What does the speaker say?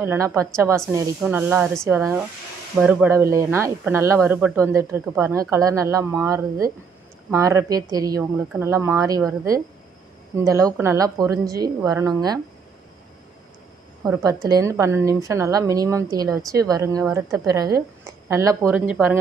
இல்லைனா பச்சை வாசனை அடிக்கும். நல்லா அரிசி வறுபடவில்லைன்னா. இப்போ நல்லா வறுபட்டு வந்துட்டுருக்கு பாருங்கள். கலர் நல்லா மாறுது. மாறுறப்பயே தெரியும் உங்களுக்கு நல்லா மாறி வருது. இந்த அளவுக்கு நல்லா பொரிஞ்சு வரணுங்க. ஒரு 10லேருந்து 12 நிமிஷம் நல்லா மினிமம் தீயில வச்சு வருங்க. வறுத்த பிறகு நல்லா பொரிஞ்சு பாருங்கள்.